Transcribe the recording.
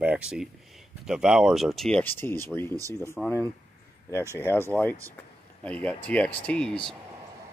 Back seat. The Devours are TXTs, where you can see the front end. It actually has lights. Now you got TXTs.